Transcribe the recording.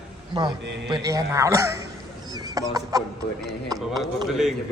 บ่เปิดแอร์หนาวแล้ว บอสกลเปิดแอร์แห้ง เพราะว่าคนไปเล่ง